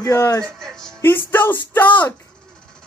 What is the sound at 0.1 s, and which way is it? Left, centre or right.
Speech, left.